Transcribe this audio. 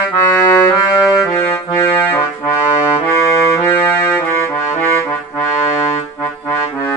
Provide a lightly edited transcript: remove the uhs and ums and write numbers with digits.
(no speech)